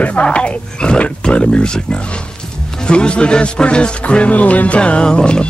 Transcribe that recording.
Bye. Play the music now. Who's the desperatest criminal in town?